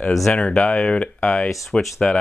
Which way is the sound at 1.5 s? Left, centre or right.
Centre.